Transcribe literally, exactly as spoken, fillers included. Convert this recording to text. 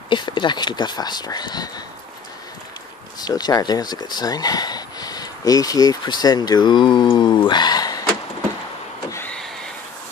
If it actually got faster. Still charging, that's a good sign. eighty-eight percent, ooh.